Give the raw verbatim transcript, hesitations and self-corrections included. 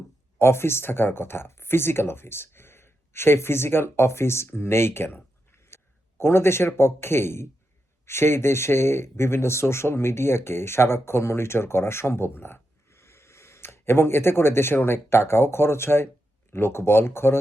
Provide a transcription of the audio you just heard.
Office থাকার কথা, physical office, সেই ফিজিক্যাল অফিস নেই কেন? কোনো দেশের পক্ষেই সেই দেশে বিভিন্ন সোশ্যাল মিডিয়াকে সারাক্ষণ মনিটর করা সম্ভব না এবং এতে করে দেশের অনেক টাকাও খরচ হয়, লোকবল খরচ।